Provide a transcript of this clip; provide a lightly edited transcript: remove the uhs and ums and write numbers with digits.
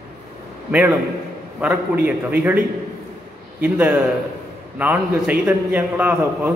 மேலும் வரக்கூடிய கவிகளில் இந்த 4 சைதன்யங்களாக.